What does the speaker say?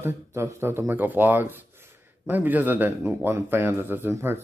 Stuff to make a vlogs. Maybe just that one fan that's in person.